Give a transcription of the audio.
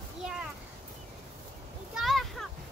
Yeah. You gotta.